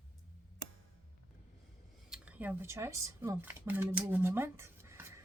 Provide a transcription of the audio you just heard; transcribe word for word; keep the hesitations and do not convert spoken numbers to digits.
Я вибачаюсь, ну, в мене не було момент.